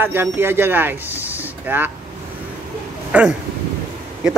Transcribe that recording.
Ganti aja guys ya. Kita